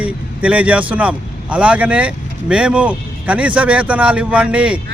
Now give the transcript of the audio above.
తెలియజేస్తున్నాం. అలాగనే మేము కనీస వేతనాలు ఇవ్వండి.